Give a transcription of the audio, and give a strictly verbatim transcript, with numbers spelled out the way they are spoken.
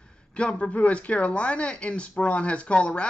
Gumperpoo has Carolina. Inspiron has Colorado.